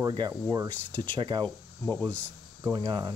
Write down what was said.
It got worse to check out what was going on.